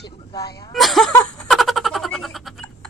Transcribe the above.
Gaya.